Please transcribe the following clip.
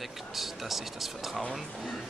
Dass sich das Vertrauen